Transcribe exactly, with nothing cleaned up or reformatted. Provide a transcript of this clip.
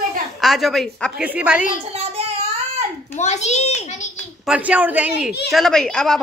आ जाओ भाई, अब किसकी बारी? चला दे यार। मौसी। पर्चियां उड़ जाएंगी। चलो भाई अब आप।